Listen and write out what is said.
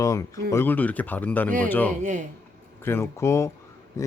얼굴도 이렇게 바른다는 거죠? 예. 그래 놓고.